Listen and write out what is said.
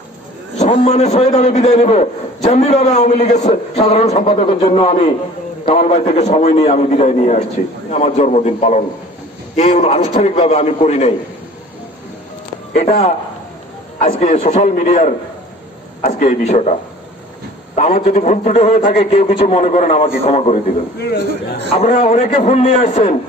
সম্মানের সহিত আমি বিদায় নেব। যেমনিভাবে আওয়ামী লীগের সাধারণ সম্পাদকের জন্য আমি কামাল ভাই থেকে সময় নিয়ে আমি বিদায় নিয়ে আসছি। আমার জন্মদিন পালন এই আনুষ্ঠানিকভাবে আমি করি নাই। এটা আজকে সোশ্যাল মিডিয়ার আজকে এই বিষয়টা। আমার যদি ভুল ত্রুটি হয়ে থাকে কেউ কিছু মনে করেন আমাকে ক্ষমা করে দিবেন। আপনারা অনেকে ফুল নিয়ে আসছেন।